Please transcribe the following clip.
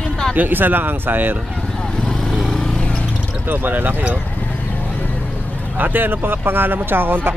Yung isa lang ang sire. Ito, malalaki oh. Ate, ano pangalan mo tsaka contact